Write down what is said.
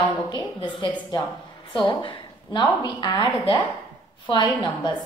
Okay, the steps down. So now we add the 5 numbers.